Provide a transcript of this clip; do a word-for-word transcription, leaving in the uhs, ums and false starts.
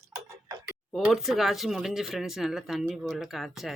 Oats காய்ச்சி முடிஞ்சு friends, நல்லா தண்ணி போல் காய்ச்ச.